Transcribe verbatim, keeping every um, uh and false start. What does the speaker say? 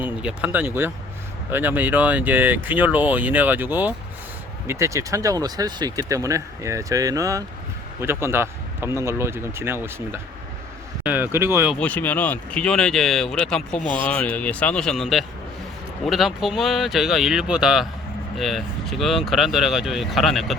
이게 판단이고요. 왜냐면 이런 이제 균열로 인해 가지고 밑에 집 천장으로 셀 수 있기 때문에 예, 저희는 무조건 다 덮는 걸로 지금 진행하고 있습니다. 예, 그리고 여기 보시면은 기존에 이제 우레탄 폼을 여기 쌓아 놓으셨는데 우레탄 폼을 저희가 일부 다 예, 지금 그라인더 해가지고 갈아냈거든요.